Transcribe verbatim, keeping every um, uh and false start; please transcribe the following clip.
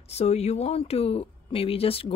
So you want to maybe just go.